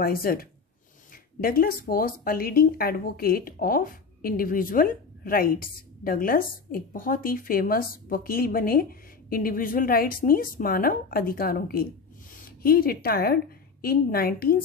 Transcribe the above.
Adviser. Douglas was a leading advocate of individual rights. Douglas एक बहुत ही famous वकील बने individual rights means मानव अधिकारों के। He retired in 19।